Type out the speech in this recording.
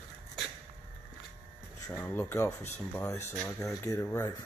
Trying to look out for somebody, so I gotta get it right.